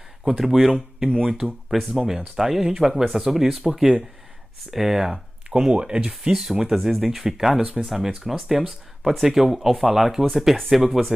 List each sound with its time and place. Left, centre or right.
0.2 s speech: centre
1.4 s speech: centre
4.6 s speech: centre
5.5 s speech: right
6.3 s speech: centre